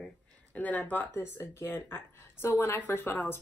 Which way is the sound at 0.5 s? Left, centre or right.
Left.